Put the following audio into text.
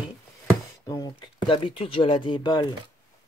Donc, d'habitude, je la déballe.